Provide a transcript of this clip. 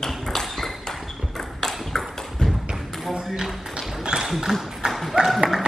Merci.